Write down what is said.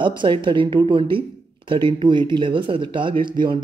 Upside 13,220, 13,280 levels are the targets. Beyond